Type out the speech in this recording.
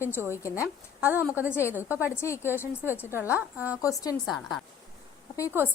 ചോദിക്കുന്നത്. അത് നമുക്കൊന്ന് ചെയ്തു. ഇപ്പോൾ പഠിച്ച ഇക്വേഷൻസ് വെച്ചിട്ടുള്ള ക്വസ്റ്റ്യൻസ് ആണ്. അപ്പോൾ ഈ